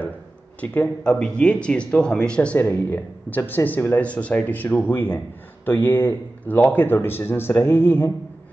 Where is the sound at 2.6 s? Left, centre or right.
Left.